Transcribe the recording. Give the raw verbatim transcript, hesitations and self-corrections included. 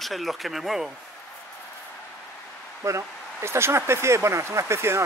En los que me muevo. Bueno, esta es una especie, bueno, es una especie, no,